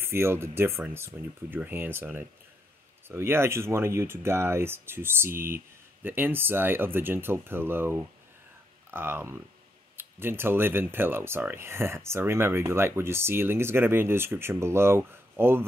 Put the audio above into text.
Feel the difference when you put your hands on it. So yeah, I just wanted you to guys to see the inside of the Gentle Pillow, Gentliving pillow, sorry. So remember, if you like what you see, link is gonna be in the description below. All